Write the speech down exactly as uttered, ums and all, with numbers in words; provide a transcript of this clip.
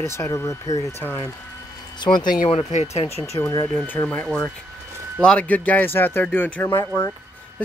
Over a period of time. It's one thing you want to pay attention to when you're out doing termite work. A lot of good guys out there doing termite work.